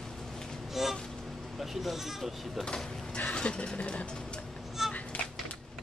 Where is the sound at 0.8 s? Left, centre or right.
Centre.